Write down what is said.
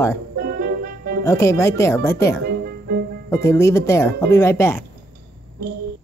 Okay, right there, right there. Okay, leave it there. I'll be right back.